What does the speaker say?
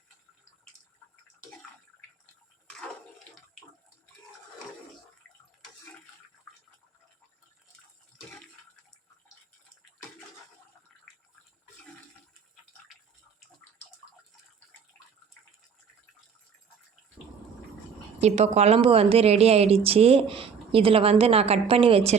இப்போ குழம்பு வந்து ரெடி ஆயிடுச்சு. இதில் வந்து நான் கட் பண்ணி வச்சு.